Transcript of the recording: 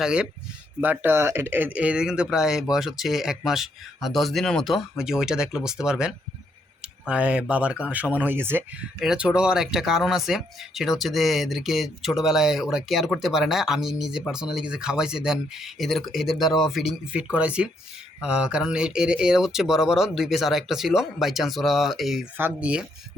আগে। বাট এদের কিন্তু প্রায় বয়স হচ্ছে 1 মাস 10 দিনের মতো। ওই যে ওইটা দেখলে বুঝতে পারবেন, প্রায় বাবার সমান হয়ে গেছে। এটা ছোট হওয়ার একটা কারণ আছে, সেটা হচ্ছে যে এদেরকে ছোটোবেলায় ওরা কেয়ার করতে পারে না। আমি নিজে পার্সোনালি কিছু খাওয়াইছি, দেন এদের এদের দ্বারাও ফিড করাইছি। কারণ এরা হচ্ছে বড় বড় দুই পিস, আর একটা ছিল, বাই চান্স ওরা এই ফাঁক দিয়ে।